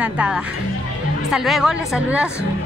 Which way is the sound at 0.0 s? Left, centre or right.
Centre.